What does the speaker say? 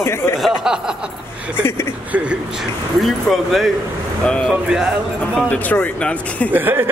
Where you from, mate? From the island? I'm from Detroit. No, I'm just kidding.